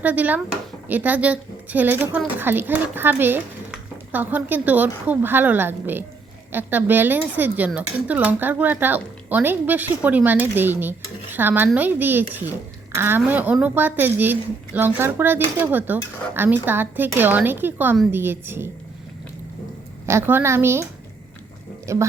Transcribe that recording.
দিলাম। এটা যে ছেলে যখন খালি খালি খাবে তখন কিন্তু ওর খুব ভালো লাগবে, একটা ব্যালেন্সের জন্য। কিন্তু লঙ্কার গুঁড়াটা অনেক বেশি পরিমাণে দেইনি, সামান্যই দিয়েছি। আমের অনুপাতে যে লঙ্কার গুঁড়া দিতে হতো আমি তার থেকে অনেকই কম দিয়েছি। এখন আমি।